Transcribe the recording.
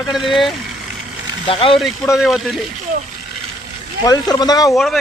ಮಾಡ್ಕೊಂಡಿದೀವಿ. ದಗಾವ್ರಿ ಇಕ್ಬಿಡೋದು ಇವತ್ತು ಇಲ್ಲಿ. ಪೊಲೀಸರು ಬಂದಾಗ ಓಡ್ಬೇಕು.